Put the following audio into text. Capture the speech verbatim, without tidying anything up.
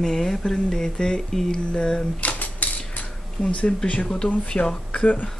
Me prendete il, un semplice cotton fioc.